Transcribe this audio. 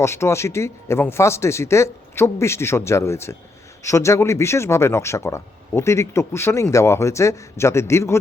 88টি এবং ফার্স্ট এসিতে 24টি শয্যা রয়েছে। শয্যাগুলি বিশেষভাবে নকশা করা, অতিরিক্ত কুশনিং দেওয়া হয়েছে যাতে দীর্ঘ।